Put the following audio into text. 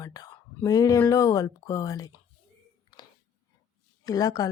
మీడియంలో కలుపుకోవాలి. ఇలా.